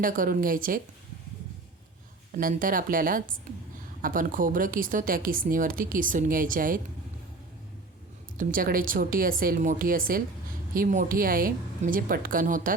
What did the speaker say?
करून घ्यायचे. नंतर आपल्याला आपण खोबरं किसतो त्या किसणीवरती किसून घ्यायचे आहेत. तुमच्याकडे छोटी असेल, मोठी असेल, ही मोठी आहे म्हणजे पटकन होतात.